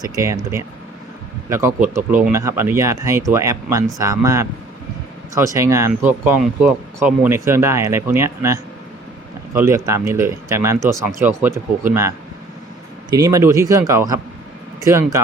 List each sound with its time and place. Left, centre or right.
0.0 s speech: centre